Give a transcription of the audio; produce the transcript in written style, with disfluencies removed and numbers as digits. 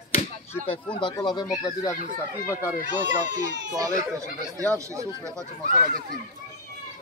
Și pe fund acolo avem o clădire administrativă care jos va fi toaletă și vestiar și sus le facem o sală de film.